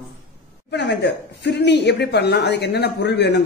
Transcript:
இப்போ நம்ம இந்த ஃபிர்னி எப்படி பண்ணலாம், அதுக்கு என்னென்ன பொருள் வேணும்.